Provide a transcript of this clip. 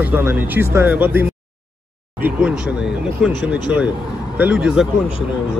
Гражданами, чистой воды и конченые, ну конченый человек. Это люди законченные уже.